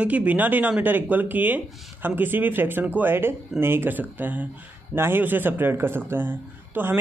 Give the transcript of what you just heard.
क्योंकि बिना denominator equal किए हम किसी भी फ्रैक्शन को ऐड नहीं कर सकते हैं, ना ही उसे सब्ट्रैक्ट कर सकते हैं। तो हमें।